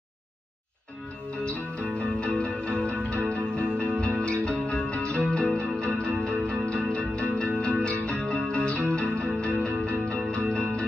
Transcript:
(no speech)